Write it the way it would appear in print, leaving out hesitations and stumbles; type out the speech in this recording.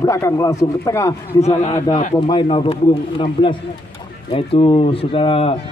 Belakang langsung ke tengah. Di sana ada pemain nomor punggung 16 yaitu saudara.